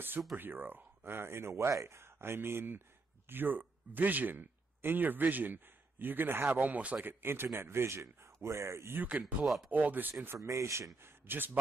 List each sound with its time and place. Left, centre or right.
0.4 s speech: right
1.5 s speech: right
7.1 s speech: right
7.4 s speech: right
8.9 s speech: right
9.2 s speech: centre
9.7 s speech: right
10.3 s speech: right
11.0 s speech: right